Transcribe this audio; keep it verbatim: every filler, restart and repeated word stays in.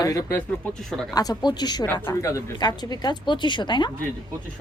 এটা প্রাইস পুরো পঁচিশশো টাকা। আচ্ছা, পঁচিশশো টাকা। কারচুপি কাজের ড্রেস। কারচুপি কাজ, পঁচিশশো, তাই না? জি জি, পঁচিশশো।